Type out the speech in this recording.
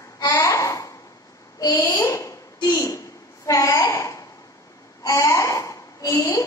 F A T, fat, F A.